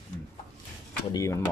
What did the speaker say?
พอดีมันเหมาะ